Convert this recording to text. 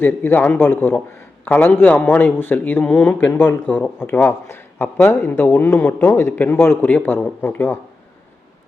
இது ஆண்பாலுக்கு வரும். கலங்கு, அம்மானை, ஊசல் இது மூணும் பெண்பாலுக்கு வரும். ஓகேவா? அப்போ இந்த ஒன்று மட்டும் இது பெண்பாலுக்குரிய பருவம். ஓகேவா?